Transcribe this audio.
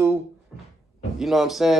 You know what I'm saying?